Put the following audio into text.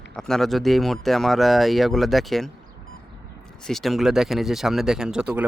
আপনারা যদি এই মুহূর্তে আমার ইয়াগুলো দেখেন, সিস্টেমগুলো দেখেন, এই যে সামনে দেখেন যতগুলো।